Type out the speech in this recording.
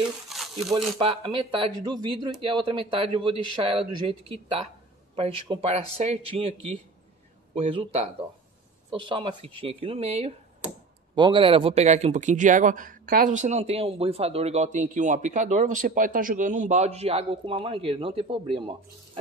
E vou limpar a metade do vidro e a outra metade eu vou deixar ela do jeito que tá, pra gente comparar certinho aqui o resultado, ó. Então só uma fitinha aqui no meio. Bom, galera, vou pegar aqui um pouquinho de água. Caso você não tenha um borrifador igual tem aqui um aplicador, você pode estar jogando um balde de água com uma mangueira, não tem problema, ó.